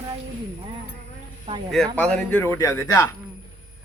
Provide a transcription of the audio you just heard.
15 രൂപ കൂട്ടിയാ മതി.